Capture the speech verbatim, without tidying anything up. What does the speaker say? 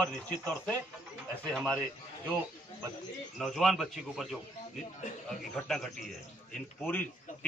और निश्चित तौर से ऐसे हमारे जो नौजवान बच्चे के ऊपर जो घटना घटी है, इन पूरी।